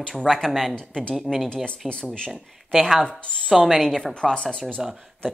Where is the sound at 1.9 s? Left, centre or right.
Left.